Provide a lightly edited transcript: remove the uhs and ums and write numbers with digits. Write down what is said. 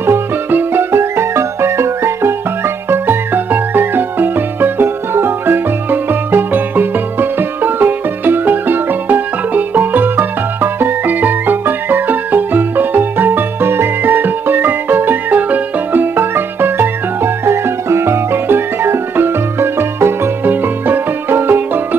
(no speech)